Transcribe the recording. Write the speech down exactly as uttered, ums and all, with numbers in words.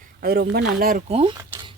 அது ரொம்ப நல்லாயிருக்கும்.